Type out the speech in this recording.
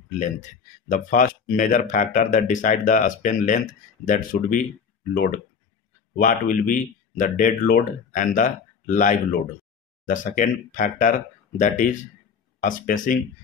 length. The first major factor that decide the span length, that should be load. What will be the dead load and the live load. The second factor, that is spacing.